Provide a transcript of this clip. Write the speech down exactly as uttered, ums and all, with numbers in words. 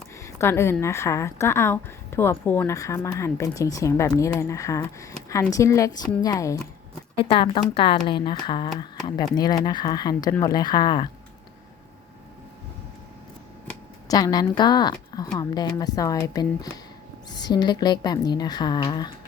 ก่อนอื่นนะคะ ก็เอาถั่วพูนะคะ มาหั่นเป็นเฉียงๆแบบนี้เลยนะคะ หั่นชิ้นเล็กชิ้นใหญ่ ให้ตามต้องการเลยนะคะ หั่นแบบนี้เลยนะคะ หั่นจนหมดเลยค่ะ จากนั้นก็เอาหอมแดงมาซอยเป็น ชิ้นเล็กๆแบบนี้นะคะ